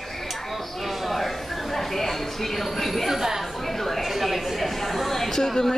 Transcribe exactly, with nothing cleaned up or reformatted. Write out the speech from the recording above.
Tudo muito.